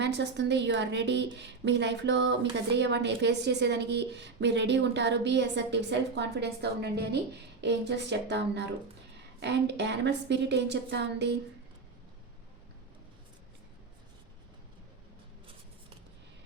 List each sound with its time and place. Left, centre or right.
0.0 s a woman's voice: right